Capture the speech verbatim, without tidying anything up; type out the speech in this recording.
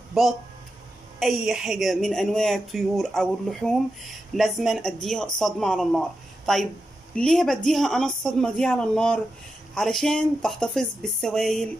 بط، اي حاجة من أنواع الطيور أو اللحوم لازما اديها صدمة على النار. طيب ليه بديها أنا الصدمة دي على النار؟ علشان تحتفظ بالسوائل.